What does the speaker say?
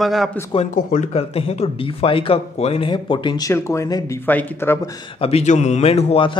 अगर आप इस कॉइन को होल्ड करते हैं तो डीफाई का कॉइन है, पोटेंशियल कॉइन है। डीफाई की तरफ अभी जो मूवमेंट हुआ था।